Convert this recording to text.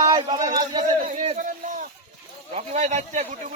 বাবা মাছ গেছে। রকি ভাই যাচ্ছে গুটি।